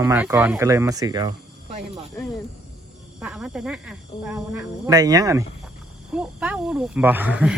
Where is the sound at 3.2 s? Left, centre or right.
Centre.